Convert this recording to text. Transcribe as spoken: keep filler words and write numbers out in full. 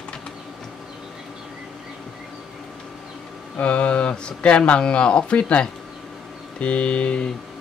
Uh, scan bằng Office này thì.